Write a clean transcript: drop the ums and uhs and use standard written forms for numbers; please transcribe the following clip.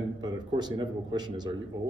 But of course, the inevitable question is, are you old?